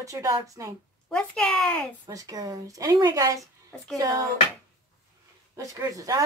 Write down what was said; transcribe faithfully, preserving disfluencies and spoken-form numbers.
What's your dog's name? Whiskers. Whiskers. Anyway, guys. Whiskers. So, Whiskers is out.